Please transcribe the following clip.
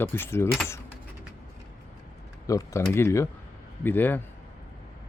Yapıştırıyoruz. 4 tane geliyor. Bir de